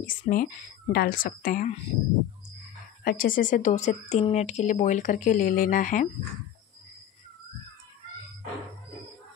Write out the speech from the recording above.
इसमें डाल सकते हैं। अच्छे से इसे 2 से 3 मिनट के लिए बॉईल करके ले लेना है।